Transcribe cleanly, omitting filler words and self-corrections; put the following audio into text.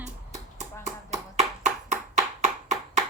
ฟังแล้วจะบ่แซ่บ